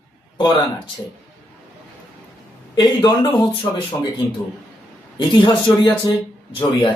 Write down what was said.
কড়া নাড়ছে। এই দণ্ড মহোৎসবের সঙ্গে কিন্তু ইতিহাস জড়িয়ে আছে।